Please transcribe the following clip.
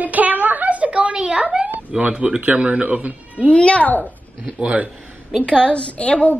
The camera has to go in the oven? You want to put the camera in the oven? No. Why? Because it will